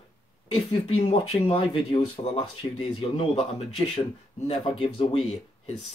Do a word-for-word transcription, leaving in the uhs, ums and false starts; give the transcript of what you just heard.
If you've been watching my videos for the last few days, you'll know that a magician never gives away his